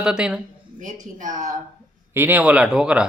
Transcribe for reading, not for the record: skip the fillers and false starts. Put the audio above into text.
હતી ને? મેથીના. એને ઓલા ઢોકરા.